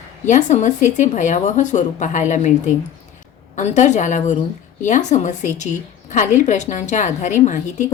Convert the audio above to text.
या समस्येचे भयावह स्वरूप पाहायला मिळते. आंतरजालावरून या समस्येची खालील प्रश्नांच्या आधारे माहिती.